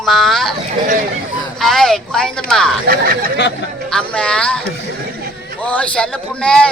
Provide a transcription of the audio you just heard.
அம்மா, ஏய் கோயந்தம்மா, அம்மா, ஓ செல்ல பொண்ணு.